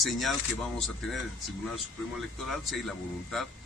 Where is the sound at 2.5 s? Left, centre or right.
Centre.